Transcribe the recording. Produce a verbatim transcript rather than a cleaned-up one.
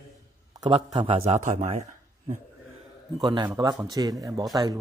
Các bác tham khảo giá thoải mái ạ. Những con này mà các bác còn trên em bó tay luôn.